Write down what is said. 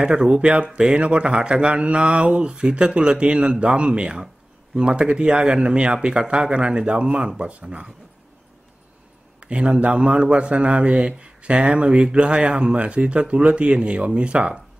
ඇහැට රූපයක් පේනකොට හටගන්නා වූ සිත තුළ තියෙන ධම්මයක්. මතක තියාගන්න, මේ අපි කතා කරන්නේ ධම්මානුපස්සනාව. එහෙනම් ධම්මානුපස්සනාවේ සෑම විග්‍රහයක්ම සිත තුළ තියෙන ඒවා මිසක්.